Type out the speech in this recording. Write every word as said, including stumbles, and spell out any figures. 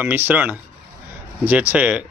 મિશ્રણ જે છે.